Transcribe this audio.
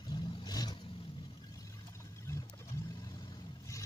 (no speech)